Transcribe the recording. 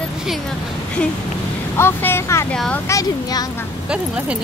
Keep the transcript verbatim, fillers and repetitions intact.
โอเคค่ะ เดี๋ยวใกล้ถึงยังอ่ะ ก็ถึงแล้วเห็น